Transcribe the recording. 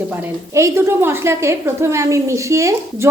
পারেন। এই দুটো মশলাকে প্রথমে আমি মিশিয়ে।